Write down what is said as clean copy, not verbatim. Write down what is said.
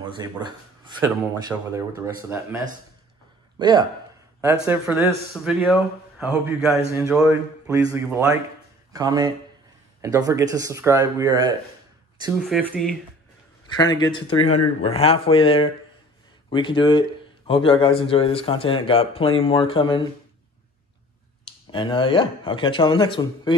I was able to fit them on my shelf over there with the rest of that mess. But yeah, that's it for this video. I hope you guys enjoyed. Please leave a like, comment, and don't forget to subscribe. We are at 250, trying to get to 300. We're halfway there. We can do it. I hope y'all guys enjoy this content. Got plenty more coming. And yeah, I'll catch you on the next one. Peace.